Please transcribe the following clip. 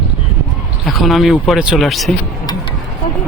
এখন আমি উপরে চলে আসছি।